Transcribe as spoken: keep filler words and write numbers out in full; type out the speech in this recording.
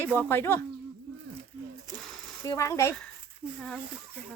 บอกข่อยด้วย คือวางใด งาม